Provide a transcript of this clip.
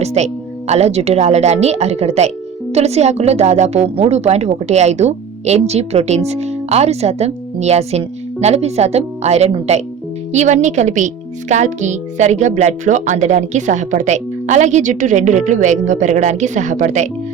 అలా జుట్టు రాలడాన్ని అరికడతాయి. తులసి ఆకుల్లో దాదాపు 3.15 mg proteins, 6% niacin, 40% iron ఉంటాయి. ఇవన్నీ కలిపి స్కాల్ప్ కి సరిగా బ్లడ్ ఫ్లో అందడానికి సహాయపడతాయి. అలాగే జుట్టు 2 రెట్లు వేగంగా పెరగడానికి సహాయపడతాయి.